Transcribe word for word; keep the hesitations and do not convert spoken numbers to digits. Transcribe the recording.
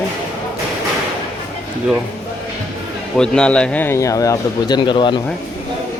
જો ભોજનાલય છે અહીંયા, હવે આપણે ભોજન કરવાનું છે.